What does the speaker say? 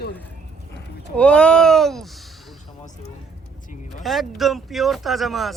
ও একদম পিওর তাজা মাছ।